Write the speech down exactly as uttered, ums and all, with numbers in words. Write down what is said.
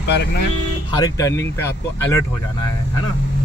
पैर रखना है, हर एक टर्निंग पे आपको अलर्ट हो जाना है, है ना।